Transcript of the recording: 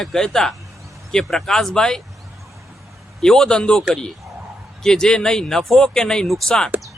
કહેતા કે પ્રકાશભાઈ, એવો ધંધો કરીએ કે જે નહીં નફો કે નહીં નુકસાન.